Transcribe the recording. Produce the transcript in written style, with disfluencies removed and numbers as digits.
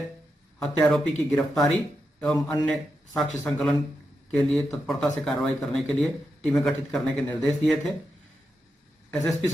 हत्या आरोपी की गिरफ्तारी एवं अन्य साक्ष्य संकलन के लिए तत्परता से कार्रवाई करने के लिए टीमें गठित करने के निर्देश दिए थे। एसएसपी।